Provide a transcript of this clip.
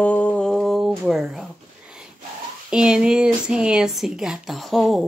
World in his hands. He got the whole